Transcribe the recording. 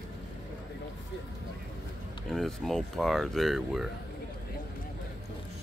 And there's Mopars everywhere.